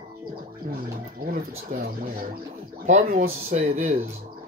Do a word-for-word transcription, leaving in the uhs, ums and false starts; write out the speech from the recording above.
Hmm, I wonder if it's down there. Part of me wants to say it is.